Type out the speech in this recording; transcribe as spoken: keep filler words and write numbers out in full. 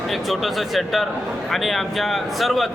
एक छोटंसं सेंटर आणि आमच्या सर्वच.